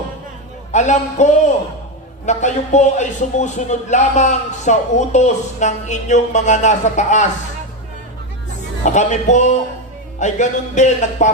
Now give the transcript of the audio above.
Alam ko na kayo po ay sumusunod lamang sa utos ng inyong mga nasa taas. Kami po ay ganun din.